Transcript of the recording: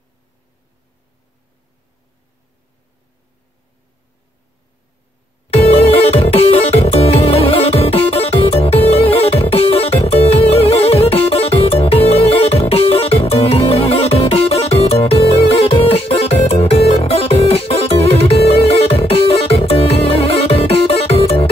(no speech)